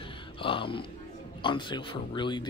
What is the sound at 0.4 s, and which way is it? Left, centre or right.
Speech, centre.